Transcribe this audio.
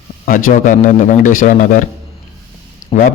Ajwa corner, Venkateswara Nagar.